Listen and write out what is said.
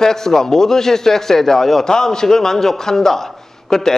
Fx가 모든 실수 x에 대하여 다음 식을 만족한다. 그때.